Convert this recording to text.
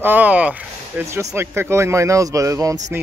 Ah, it's just like tickling my nose, but it won't sneeze.